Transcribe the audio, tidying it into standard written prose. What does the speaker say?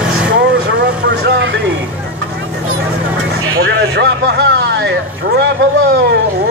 Scores are up for Zombie. We're going to drop a high, drop a low.